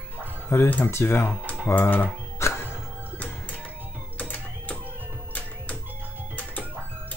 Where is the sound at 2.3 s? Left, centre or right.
Left.